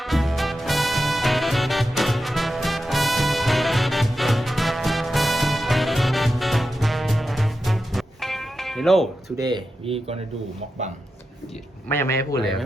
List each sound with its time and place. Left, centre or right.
0.0 s music: centre
9.4 s speech: centre
11.9 s a man's voice: centre